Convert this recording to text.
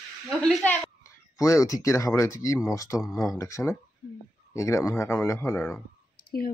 পুৱাই উঠি কি দেখা পালে? এইটো কি মস্ত মহ দেখিছেনে? এইগিলা মহে কামুৰিলে হ'ল আৰু।